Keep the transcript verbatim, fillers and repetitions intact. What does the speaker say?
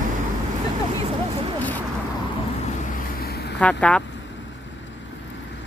ต้องมีสโลสโล ขากลับ